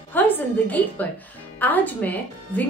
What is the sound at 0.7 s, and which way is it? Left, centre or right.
A woman's voice, centre.